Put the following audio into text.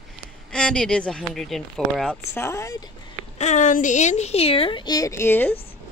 And it is 104 outside. And in here it is.